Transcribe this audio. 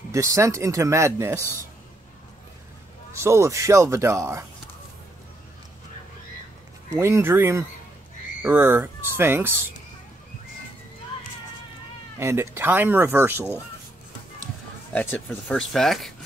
Descent into Madness, Soul of Shelvadar, Windreamer Sphinx, and Time Reversal. That's it for the first pack.